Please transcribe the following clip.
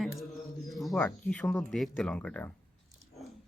বাহ, কি সুন্দর দেখতে লঙ্কাটা।